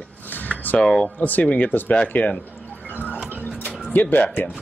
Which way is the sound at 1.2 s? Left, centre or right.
Left.